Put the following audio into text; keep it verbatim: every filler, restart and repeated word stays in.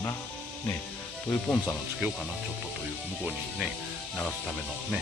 な。ね、トイポンさんをつけようかな、ちょっとという、向こうにね、流すためのね。